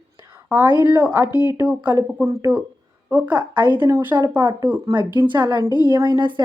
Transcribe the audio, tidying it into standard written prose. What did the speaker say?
ఆయిల్లో అటు ఇటు కలుపుకుంటూ ఒక 5 నిమిషాల పాటు మగ్గించాలండి. ఏమైనా.